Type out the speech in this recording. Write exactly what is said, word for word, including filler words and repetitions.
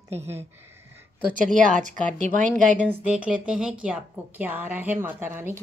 हैं। तो चलिए आज का डिवाइन गाइडेंस देख लेते हैं कि आपको क्या आ रहा है माता रानी की।